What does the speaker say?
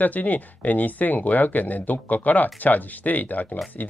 日に2500円ね、どっかからチャージしていただきます。いい。